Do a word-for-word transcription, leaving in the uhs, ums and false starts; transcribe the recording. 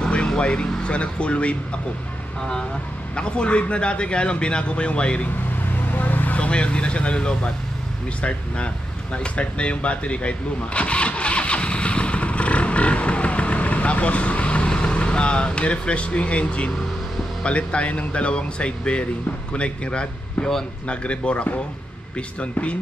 Ko yung wiring. So nag full wave ako. Ah. Naka full wave na dati kaya lang binago ko yung wiring. So ngayon di na siya nalulobat. Mi-start na. Na-start na yung battery kahit luma. Tapos uh, nirefresh ko yung engine. Palit tayo ng dalawang side bearing, connecting rod. Yon. Nag-rebore ako, piston pin.